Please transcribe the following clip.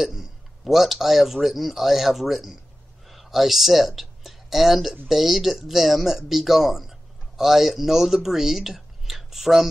What I have written, I have written. I said, and bade them begone. I know the breed. From